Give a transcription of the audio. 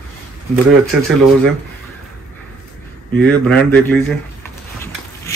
बड़े अच्छे अच्छे लोअर्स हैं। ये ब्रांड देख लीजिए।